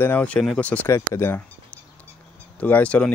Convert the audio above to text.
देना और चैनल को सब्सक्राइब कर देना। तो गाइस चलो।